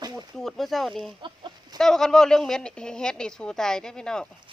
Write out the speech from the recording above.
จูดๆ มื้อเช้านี่ แต่ว่าคันเว้าเรื่องเห็ดนี่สู้ตายเด้อพี่น้อง